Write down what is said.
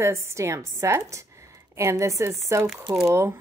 Stamp set, and this is so cool.